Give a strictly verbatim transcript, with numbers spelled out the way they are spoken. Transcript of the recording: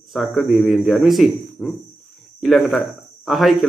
ශක්‍ර දේවේන්ද්‍රයන් විසින්. ඊළඟට අහයි.